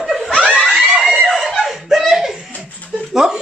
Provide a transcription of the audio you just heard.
Dali! Hop!